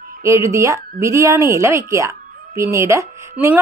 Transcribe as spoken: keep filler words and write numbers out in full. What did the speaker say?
എഴുതിയ ബിരിയാണി ഇല വയ്ക്കുക. പിന്നീട് നിങ്ങൾ.